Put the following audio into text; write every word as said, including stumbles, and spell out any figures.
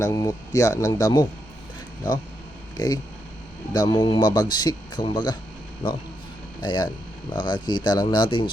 Ng mutya ng damo, no? Okay? Damong mabagsik, kumbaga, no? Ayan, makakita lang natin.